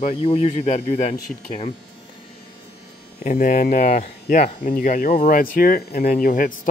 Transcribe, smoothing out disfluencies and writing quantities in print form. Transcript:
But you will usually do that in SheetCam. And then, yeah, then you got your overrides here, and then you'll hit